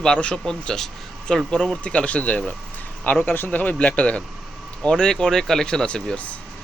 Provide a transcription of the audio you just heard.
1250। চলুন পরবর্তী কালেকশন যাই আমরা, আরও কালেকশন দেখাবো। এই ব্ল্যাকটা দেখেন, অনেক অনেক কালেকশন আছে ভিউয়ার্স।